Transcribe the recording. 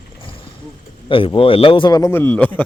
ഇപ്പോൾ എല്ലാ ദിവസവും വരണമെന്നില്ലല്ലോ.